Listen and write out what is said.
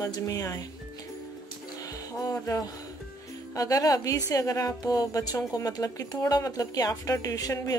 में आए। और अगर अभी से अगर आप बच्चों को मतलब कि थोड़ा मतलब कि आफ्टर ट्यूशन भी।